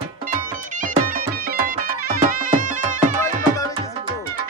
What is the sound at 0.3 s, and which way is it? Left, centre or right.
Music, right.